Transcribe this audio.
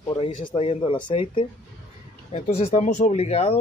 Por ahí se está yendo el aceite. Entonces estamos obligados.